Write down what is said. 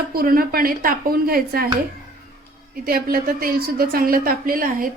पूर्णपणे तापवून घ्यायचं आहे. इथे आपलं आता तेलसुद्धा चांगलं तापलेलं आहे.